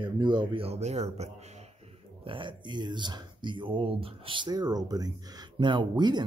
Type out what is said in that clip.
We have new LVL there, but that is the old stair opening. Now, we didn't